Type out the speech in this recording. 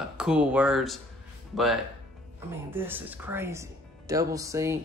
Cool words, but I mean, this is crazy. Double sink.